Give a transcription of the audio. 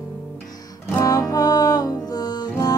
All the